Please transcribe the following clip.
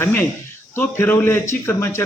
आहे तो फिरवल्याची कर्मचारी.